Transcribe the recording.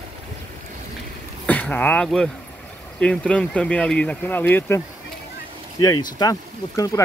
A água entrando também ali na canaleta. E é isso, tá? Vou ficando por aqui.